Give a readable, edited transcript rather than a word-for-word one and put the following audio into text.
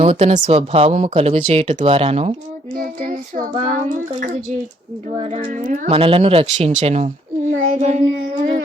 నూతన స్వభావము కలుగజేయుట ద్వారాను నూతన స్వభావం కలుగజేయటం ద్వారాను మనలను రక్షించెను. మనలను.